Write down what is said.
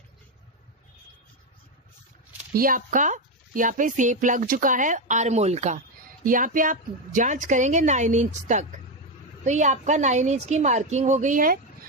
ये आपका यहाँ पे शेप लग चुका है आर्महोल का। यहाँ पे आप जांच करेंगे 9 इंच तक, तो ये आपका 9 इंच की मार्किंग हो गई है।